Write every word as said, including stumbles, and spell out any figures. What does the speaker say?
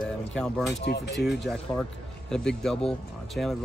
I mean, Callum Burns two for two. Jack Clark had a big double. Uh, Chandler.